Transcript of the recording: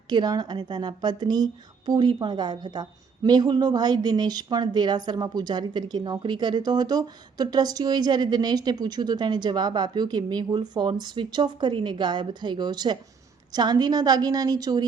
કિરણ અને તેના પત્ની પૂરી પણ ગાયબ હતા. મેહુલનો ભાઈ દિનેશ પણ દેરાસરમાં પૂજારી તરીકે નોકરી કરતો હતો. તો ટ્રસ્ટીઓએ જ્યારે દિનેશને પૂછ્યું તો તેણે જવાબ આપ્યો કે મેહુલ phone switch off કરીને ગાયબ થઈ ગયો છે. ચાંદીના દાગીનાની ચોરી.